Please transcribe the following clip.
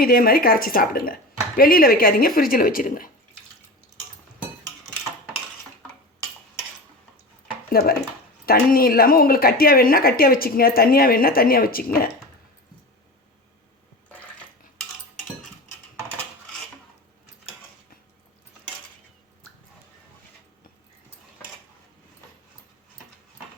இதே மாதிரி கரைச்சி சாப்பிடுங்க. வெளியில் வைக்காதீங்க, ஃப்ரிட்ஜில் வச்சுடுங்க. இந்த பாருங்க, தண்ணி இல்லாமல் உங்களுக்கு கட்டியாக வேணுன்னா கட்டியாக வச்சுக்கோங்க, தண்ணியாக வேணுன்னா தண்ணியாக வச்சுக்கோங்க.